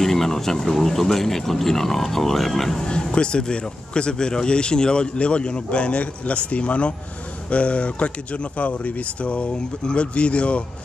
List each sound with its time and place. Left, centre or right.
0.0 s speech: centre
2.8 s speech: centre